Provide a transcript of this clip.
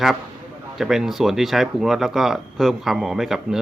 ครับ จะเป็นส่วนที่ใช้ปรุงรสแล้วก็เพิ่มความหอมให้กับเนื้อ